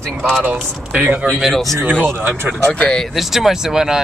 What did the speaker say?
Bottles over middle school. You hold it. I'm trying to. Okay, there's too much that went on.